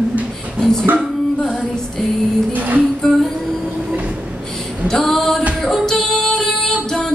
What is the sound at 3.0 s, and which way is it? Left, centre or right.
Music, centre.